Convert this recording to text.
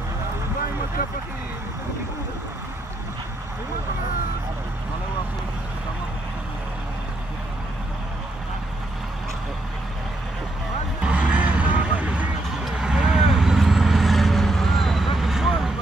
הוא בא עם הכף, אחי, נותן כיוון.